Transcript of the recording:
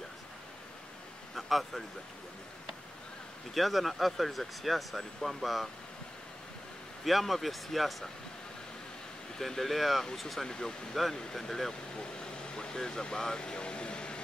Na athari za kijamii. Nikianza na athari za kisiasa ni kwamba vyama vya siasa vitaendelea, hususan vya upinzani, vitaendelea kupoteza baadhi ya wabunge.